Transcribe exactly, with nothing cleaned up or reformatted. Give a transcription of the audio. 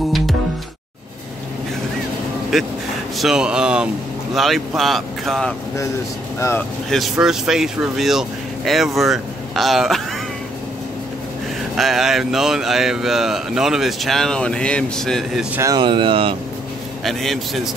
So, um, Lollipop Cop does his, uh, his first face reveal ever. Uh, I, I have known I have uh, known of his channel and him since his channel and uh, and him since.